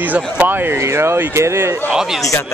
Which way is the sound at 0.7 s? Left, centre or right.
Right.